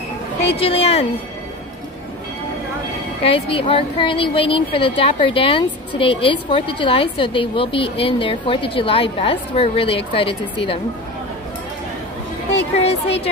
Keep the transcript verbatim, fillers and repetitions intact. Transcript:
Hey, Julianne. Guys, we are currently waiting for the Dapper Dans. Today is fourth of July, so they will be in their fourth of July best. We're really excited to see them. Hey, Chris. Hey,